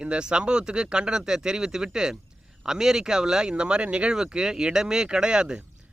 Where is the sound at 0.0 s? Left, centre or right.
Centre.